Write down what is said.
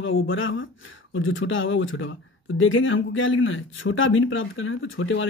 वो बड़ा हुआ और जो छोटा होगा वो छोटा हुआ। तो देखेंगे हमको क्या लिखना है, छोटा भिन्न प्राप्त करना है तो छोटे वाले।